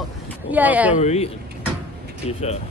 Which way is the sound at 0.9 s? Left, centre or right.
Left.